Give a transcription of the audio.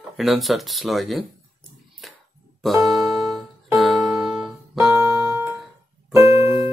ಇನ್ನೊಂದು ಸರ್ತಿ ಸ್ಲೋ ಆಗಿ. ಪ ರ ಮ.